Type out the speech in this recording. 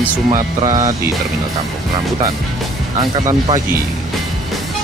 Sumatera di Terminal Kampung Rambutan. Angkatan pagi.